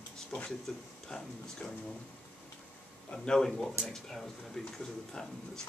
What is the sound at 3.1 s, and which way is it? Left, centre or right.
Speech, centre.